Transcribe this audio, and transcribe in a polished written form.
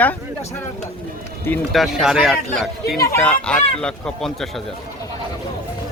তিনটা 8.5 লাখ, তিনটা 8,50,000।